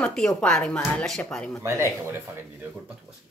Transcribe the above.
Matteo fare, ma lascia fare Matteo. Ma è lei che vuole fare il video, è colpa tua. Sì.